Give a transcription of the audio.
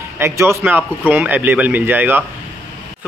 Exhaust में आपको Chrome available मिल जाएगा।